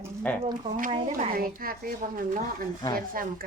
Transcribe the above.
เออ เบิ่งของใหม่ได้อบัดนี้ คักเด้บ่หันเนาะ อันเขียนซ้ำกัน